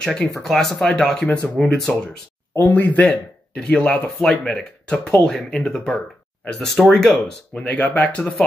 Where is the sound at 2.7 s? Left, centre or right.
Left.